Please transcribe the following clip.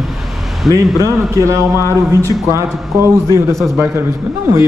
Lembrando que ela é uma Aro 24. Qual os erros dessas bikes Aro 24? Não.